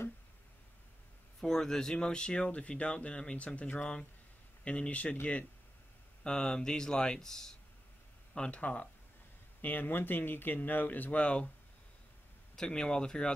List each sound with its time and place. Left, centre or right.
1.4 s speech: centre
6.2 s speech: centre
8.4 s speech: left
9.6 s speech: left
12.5 s speech: centre